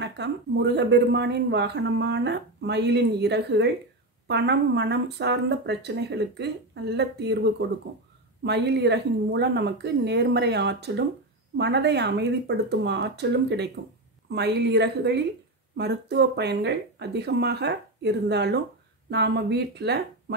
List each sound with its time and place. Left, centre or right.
0.0 s speech: right
8.5 s speech: right